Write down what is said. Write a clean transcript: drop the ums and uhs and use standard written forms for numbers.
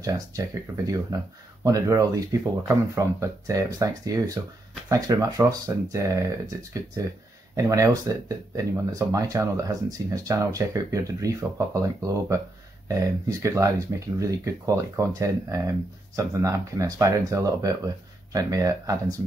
A chance to check out your video, and I wondered where all these people were coming from, but it was thanks to you. So thanks very much, Ross, and it's good to anyone else that anyone that's on my channel that hasn't seen his channel, check out Bearded Reef. I'll pop a link below, but he's a good lad. He's making really good quality content, something that I'm kind of aspiring to a little bit with trying to add in some